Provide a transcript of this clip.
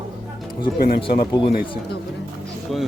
Зупинимося на полуниці. Добре.